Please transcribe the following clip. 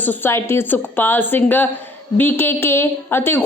Society Sukhpal Singh BKK اتے۔